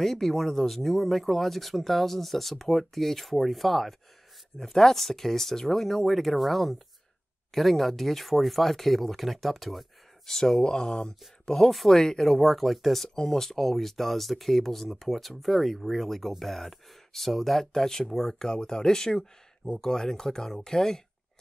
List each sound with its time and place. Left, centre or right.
0.0 s speech: centre